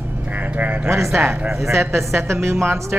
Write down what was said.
What is that? Is that the Sethamu monster?